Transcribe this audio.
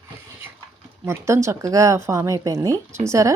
మొత్తం చక్కగా ఫామ్ అయిపోయింది. చూసారా?